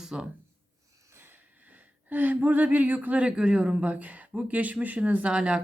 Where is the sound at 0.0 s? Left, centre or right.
Centre.